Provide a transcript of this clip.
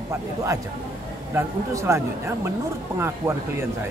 Itu aja. Dan untuk selanjutnya, menurut pengakuan klien saya,